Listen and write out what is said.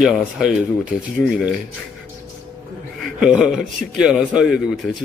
하나 사이에 두고 대치 중이네. 식기 하나 사이에 두고 대치.